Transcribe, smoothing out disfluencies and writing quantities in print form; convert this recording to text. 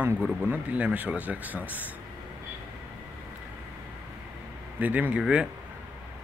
Grubunu dinlemiş olacaksınız. Dediğim gibi.